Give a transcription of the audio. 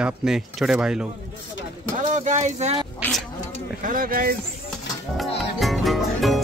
अपने छोटे भाई लोग। Hello guys, hello guys.